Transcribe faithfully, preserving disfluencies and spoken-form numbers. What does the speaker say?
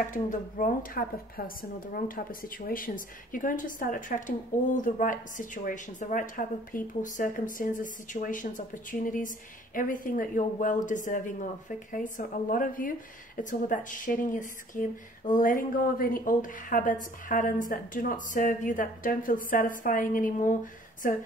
The wrong type of person or the wrong type of situations, you're going to start attracting all the right situations, the right type of people, circumstances, situations, opportunities, everything that you're well deserving of, okay? So a lot of you, it's all about shedding your skin, letting go of any old habits, patterns that do not serve you, that don't feel satisfying anymore. So